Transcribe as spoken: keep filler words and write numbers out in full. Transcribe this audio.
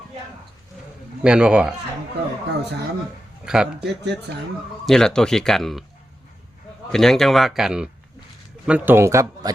แม่นบ่พ่อ สามเก้าเก้าสาม ครับ สามเจ็ดเจ็ดสาม นี่แหละตัวขี้กัน เป็นหยังจังว่ากัน มันตรงกับ